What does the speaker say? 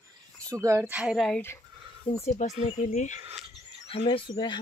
Sugar, thyroid, इनसे बचने के लिए हमें सुबह।